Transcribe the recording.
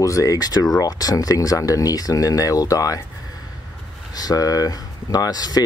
Cause the eggs to rot and things underneath, and then they will die. So nice.